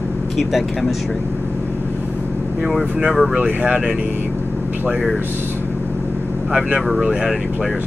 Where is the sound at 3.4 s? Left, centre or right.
Right.